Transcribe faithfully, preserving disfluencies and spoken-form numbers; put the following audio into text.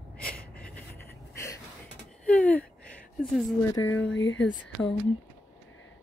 This is literally his home.